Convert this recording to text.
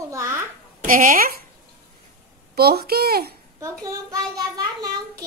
Lá. É? Por quê? Porque não pode gravar não.